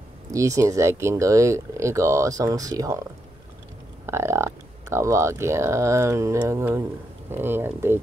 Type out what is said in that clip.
以前成日見到呢個鬆弛熊，係啦，咁啊見人哋。